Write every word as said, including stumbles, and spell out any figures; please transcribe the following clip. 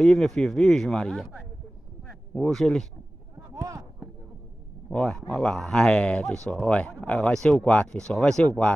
Meu filho, Virgem Maria. Hoje ele... Olha, olha lá. É, pessoal, olha. Vai ser o quatro, pessoal. Vai ser o quatro.